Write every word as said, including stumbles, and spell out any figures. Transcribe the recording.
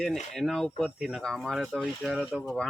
ને એના ઉપરથી, નકર અમારે તો વિચાર હતો કે.